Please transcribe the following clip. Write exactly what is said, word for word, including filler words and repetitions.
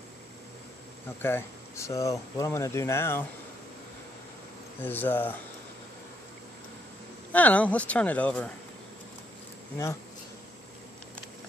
Okay, so what I'm gonna do now is, uh, I don't know, let's turn it over, you know?